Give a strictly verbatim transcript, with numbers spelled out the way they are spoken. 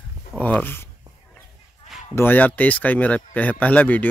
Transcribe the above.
और दो हज़ार तेईस का ही मेरा पहला वीडियो।